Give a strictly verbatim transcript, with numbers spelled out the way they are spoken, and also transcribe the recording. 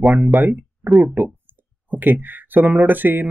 One by root two. Okay, so നമ്മളിവിടെ ചെയ്യുന്ന.